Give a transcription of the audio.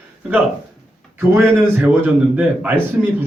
그러니까 교회는 세워졌는데 말씀이